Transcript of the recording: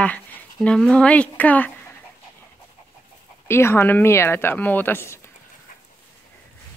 No moikka! Ihan mieletön muutos.